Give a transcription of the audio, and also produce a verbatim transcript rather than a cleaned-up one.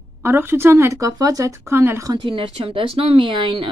Առողջության հետ կապված այդքան էլ խնդիրներ չեմ տեսնում, միայն։